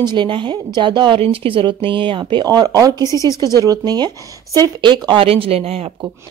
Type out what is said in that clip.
लेना है, ज़्यादा ऑरेंज की ज़रूरत नहीं है यहाँ पे, और किसी चीज़ की ज़रूरत नहीं है, सिर्फ एक ऑरेंज लेना है आपको।